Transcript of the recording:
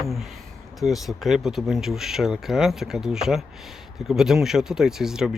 Tu jest ok, bo tu będzie uszczelka, taka duża. Tylko będę musiał tutaj coś zrobić.